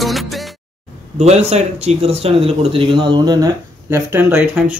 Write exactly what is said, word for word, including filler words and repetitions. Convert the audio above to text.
Dual side cheek rest ആണ് ഇതിൽ കൊടുത്തിരിക്കുന്നത്. അതുകൊണ്ട് തന്നെ left and right hand.